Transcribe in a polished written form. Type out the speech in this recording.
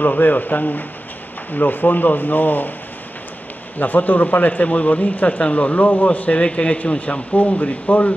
Los veo, están los fondos no... La foto grupal está muy bonita, están los logos, se ve que han hecho un champú, un gripol,